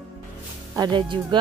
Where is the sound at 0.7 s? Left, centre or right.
Centre.